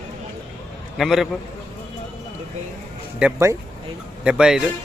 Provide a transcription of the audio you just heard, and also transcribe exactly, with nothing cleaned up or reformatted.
Number రేపు డెబ్బై డెబ్బై ఐదు.